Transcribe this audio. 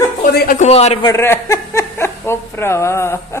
वो देख, अखबार पढ़ रहा है। ओ भरावा।